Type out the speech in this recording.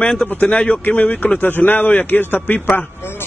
Pues tenía yo aquí mi vehículo estacionado y aquí esta pipa.